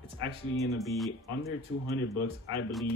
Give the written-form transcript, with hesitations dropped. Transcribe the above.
It's actually gonna be under 200 bucks, I believe.